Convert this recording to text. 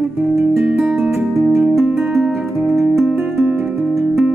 (no speech)